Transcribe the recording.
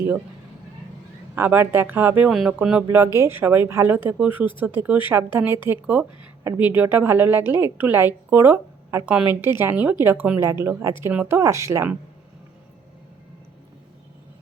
আবার দেখা হবে অন্য কোনো ব্লগে। সবাই ভালো থেকো, সুস্থ থেকো, সাবধানে থেকো। আর ভিডিওটা ভালো লাগলে একটু লাইক করো আর কমেন্টে জানিও কীরকম লাগলো। আজকের মতো আসলাম।